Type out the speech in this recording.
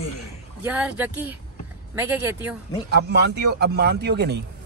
यार जकी, मैं क्या कहती हूँ? नहीं, अब मानती हो कि नहीं?